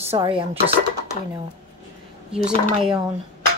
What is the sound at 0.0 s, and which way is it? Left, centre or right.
Speech, right.